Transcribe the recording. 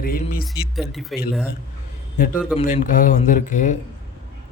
Realme C35ல network கம்ப்ளைண்ட்காக வந்திருக்கு.